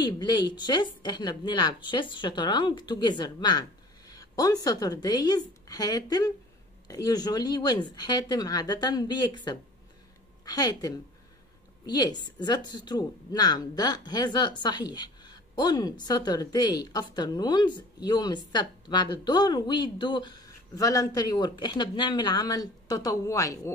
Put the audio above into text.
We play chess، إحنا بنلعب chess شطرنج، together معا. On Saturdays حاتم usually wins، حاتم عادة بيكسب. حاتم: Yes, that's true، نعم هذا صحيح. On Saturday afternoons، يوم السبت بعد الظهر، we do voluntary work، إحنا بنعمل عمل تطوعي.